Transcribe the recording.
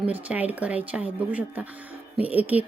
मिरच्या ॲड करायच्या आहेत. बघू शकता, मी एक एक.